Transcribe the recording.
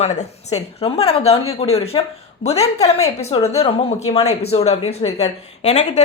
சரி, ரொம்ப நம்ம கவனிக்கக்கூடிய ஒரு விஷயம், புதன்கிழமை எபிசோடு வந்து ரொம்ப முக்கியமான எபிசோடு அப்படின்னு சொல்லியிருக்காரு. எனக்கு.